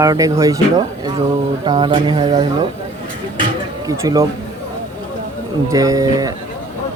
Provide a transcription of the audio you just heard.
Take হয়েছিল, একটু টানাটানি হয়ে গেছিলো। কিছু লোক যে।